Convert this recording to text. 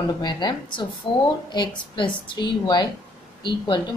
கொண்டு போயிடுறேன். So 4x plus 3y equal to.